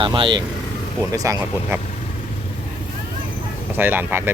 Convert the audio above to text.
มาเองปูนไปสั่งหอดปุ่นครับ มาใส่ร้านพักได้